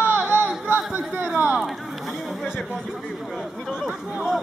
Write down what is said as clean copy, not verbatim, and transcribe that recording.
Ej, wracaj teraz!